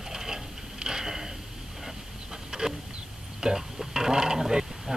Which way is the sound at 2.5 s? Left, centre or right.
Right.